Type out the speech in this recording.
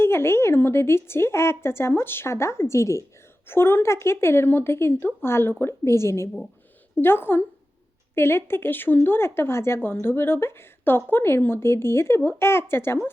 গেলে এর মধ্যে দিচ্ছি 1 চা চামচ সাদা জিরে। ফোড়নটাকে তেলের মধ্যে কিন্তু ভালো করে ভেজে নেব। যখন তেলের থেকে সুন্দর একটা ভাজা গন্ধ বেরোবে তখন এর মধ্যে দিয়ে দেব 1 চা চামচ।